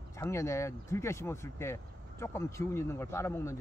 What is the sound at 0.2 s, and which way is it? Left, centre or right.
Speech, centre.